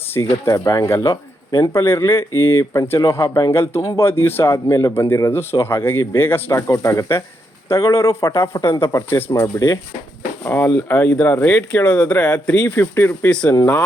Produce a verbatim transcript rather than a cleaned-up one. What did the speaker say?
ಸಿಗುತ್ತೆ ಬ್ಯಾಂಗಲ್ಲು. ನೆನಪಲ್ಲಿರಲಿ, ಈ ಪಂಚಲೋಹ ಬ್ಯಾಂಗಲ್ ತುಂಬ ದಿವಸ ಆದಮೇಲೆ ಬಂದಿರೋದು. ಸೊ ಹಾಗಾಗಿ ಬೇಗ ಸ್ಟಾಕ್ ಔಟ್ ಆಗುತ್ತೆ. ತಗೊಳ್ಳೋರು ಫಟಾಫಟ್ ಅಂತ ಪರ್ಚೇಸ್ ಮಾಡಿಬಿಡಿ. ಇದರ ರೇಟ್ ಕೇಳೋದಾದರೆ three fifty rupees.